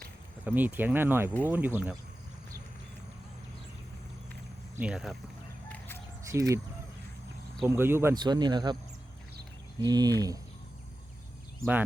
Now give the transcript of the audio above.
แล้วก็มีเถียงหน้าหน่อยพูนอยู่พุ่นครับ นี่แหละครับ ชีวิต ผมก็อยู่บ้านสวนนี่แหละครับ นี่ บ้าน